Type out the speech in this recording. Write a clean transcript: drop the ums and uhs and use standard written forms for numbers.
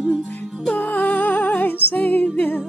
My Savior.